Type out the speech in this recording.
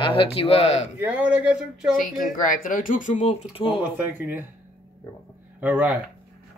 I'll hook you up. God, I got some chocolate. So you can gripe that I took some off the top. I'm thanking you. You're welcome. All right.